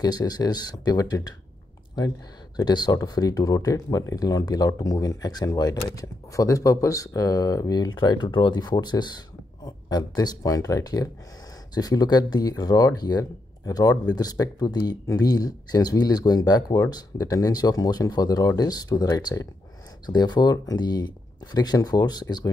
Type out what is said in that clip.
cases is pivoted, right? So it is sort of free to rotate, but it will not be allowed to move in X and Y direction. For this purpose, we will try to draw the forces at this point right here. So if you look at the rod here, rod with respect to the wheel, since wheel is going backwards, the tendency of motion for the rod is to the right side. So therefore the friction force is going